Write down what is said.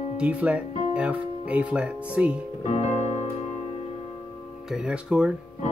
D flat, F, A flat, C. Okay, next chord.